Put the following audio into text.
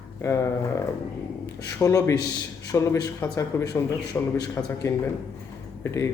16-20, 16-20 খাঁচা খুবই সুন্দর, 16-20 খাঁচা কিনবেন। এটি।